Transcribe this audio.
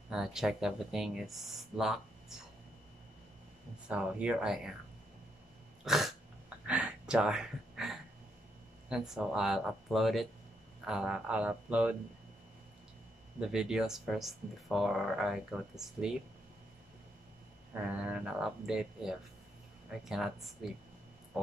I checked everything is locked. And so here I am. Jar. And so I'll upload it. I'll upload the videos first before I go to sleep, and I'll update if I cannot sleep.